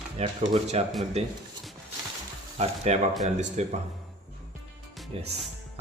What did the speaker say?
या कव्हरच्या आतमध्ये हा टॅब आपल्याला दिसतोय पहा. येस.